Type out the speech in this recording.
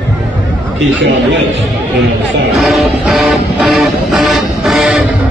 Keyshawn Lynch in on the sack.